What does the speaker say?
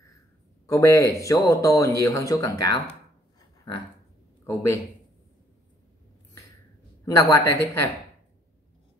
Câu B, số ô tô nhiều hơn số cần cảo. Câu B. Chúng ta qua trang tiếp theo.